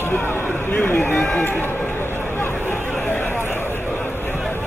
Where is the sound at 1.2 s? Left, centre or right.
Centre.